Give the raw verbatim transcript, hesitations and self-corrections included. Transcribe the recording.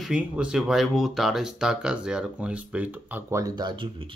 Enfim, você vai voltar a estaca zero com respeito à qualidade de vídeo.